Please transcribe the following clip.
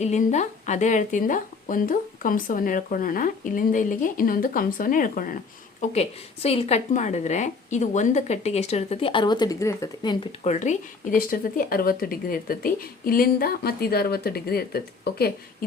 ಇಲ್ಲಿಂದ ಅದೇ ಅಳತೆಯಿಂದ ಒಂದು ಕಂಸವನ್ನು ಎಳ್ಕೊಳ್ಳೋಣ. ಇಲ್ಲಿಂದ ಇಲ್ಲಿಗೆ ಇನ್ನೊಂದು ಕಂಸವನ್ನು ಎಳ್ಕೊಳ್ಳೋಣ. ಓಕೆ, ಸೊ ಇಲ್ಲಿ ಕಟ್ ಮಾಡಿದ್ರೆ ಇದು ಒಂದು ಕಟ್ಟಿಗೆ ಎಷ್ಟು ಇರ್ತೈತಿ? 60 ಡಿಗ್ರಿ ಇರ್ತೈತಿ. ನೆನ್ಪಿಟ್ಕೊಳ್ರಿ, ಇದು ಎಷ್ಟು ಇರ್ತೈತಿ? 60 ಡಿಗ್ರಿ ಇರ್ತೈತಿ. ಇಲ್ಲಿಂದ ಮತ್ತು ಇದು 60 ಡಿಗ್ರಿ ಇರ್ತೈತಿ. ಓಕೆ.